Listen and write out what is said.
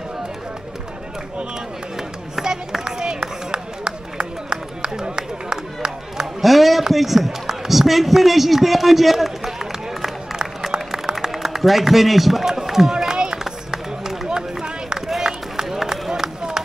76. Hurry up, Peter. Sprint finish is behind you. Great finish. 148, 153, 1 4.